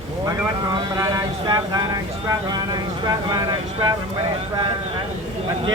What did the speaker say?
భగవన్ ఓం ప్రాణాయ స్వాధానాయ స్వాధమానాయ స్వాధమానాయ స్వా బ్రహ్మణే స్వాహ. మధ్యే.